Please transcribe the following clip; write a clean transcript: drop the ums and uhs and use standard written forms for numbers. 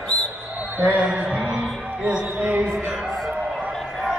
And he is a